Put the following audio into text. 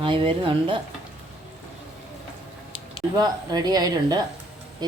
ആയി വരുന്നുണ്ട്. ഹൽവ റെഡി ആയിട്ടുണ്ട്.